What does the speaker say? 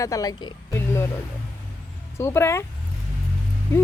തള്ളക്ക് വലുന്ന് പറഞ്ഞുകൊണ്ട്. സൂപ്പറേ.